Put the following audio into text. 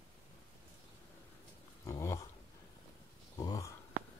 Ох, ох.